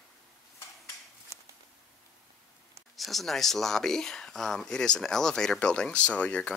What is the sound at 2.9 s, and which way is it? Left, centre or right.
Speech, centre.